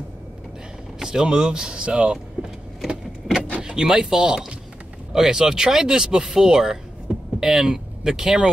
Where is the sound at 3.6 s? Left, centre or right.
Centre.